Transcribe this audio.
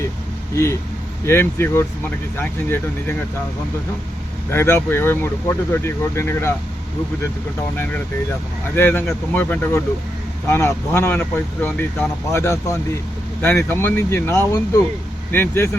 ఈ AMC roads మనకి sanction చేయడం నిజంగా చాలా సంతోషం. దాదాపు 23 కోట్లతోటి రోడ్డుని కూడా రూపుదిద్దుకుంటా ఉన్నాయని కూడా తెలియజేస్తున్నాం. అదేవిధంగా తుమ్మలపెంట రోడ్డు చాలా అధ్వానమైన పరిస్థితి ఉంది, చాలా బాధేస్తూ ఉంది. దానికి సంబంధించి నా వంతు నేను చేసిన.